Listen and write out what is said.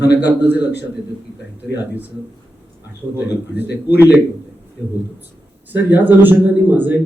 कथानकातनं जे लक्षात येतं की काहीतरी आधीचं आठवतंय आणि ते कोरिलेट होतंय, ते होतच. सर, याच अनुषंगाने माझा एक